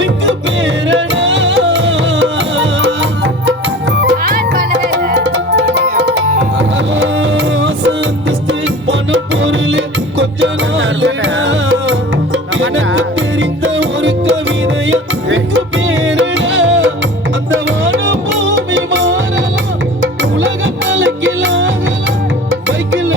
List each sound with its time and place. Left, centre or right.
0.0 s music: right
4.2 s music: right